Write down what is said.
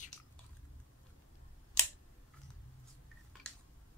(no speech)